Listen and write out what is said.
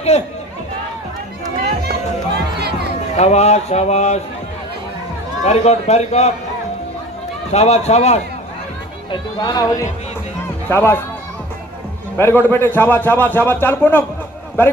शाबाश शाबाश, very good very good, शाबाश शाबाश, तू गाना हो जी, शाबाश, वेरी गुड बेटे, शाबाश शाबाश शाबाश, चल पूनम।